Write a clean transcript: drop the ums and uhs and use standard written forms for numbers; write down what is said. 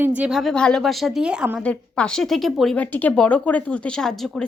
যেভাবে ভালোবাসা দিয়ে আমাদের পাশে থেকে পরিবারটিকে বড় করে তুলতে সাহায্য করে।